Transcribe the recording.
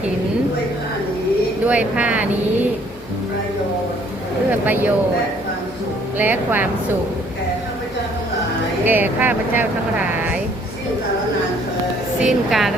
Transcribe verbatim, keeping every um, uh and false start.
ฐิน ด้วยผ้านี้ ด้วยผ้านี้ ประโยชน์ เพื่อประโยชน์ และความสุข และความสุข แก่ข้าพเจ้าทั้งหลาย แก่ข้าพเจ้าทั้งหลาย สิ้นกาลนานเทอญ สิ้นกาล